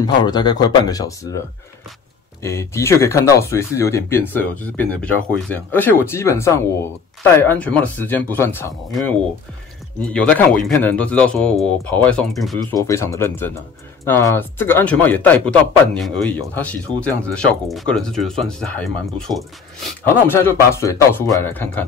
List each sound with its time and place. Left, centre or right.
0.0 s speech: centre
2.4 s speech: centre
10.1 s speech: centre
12.8 s speech: centre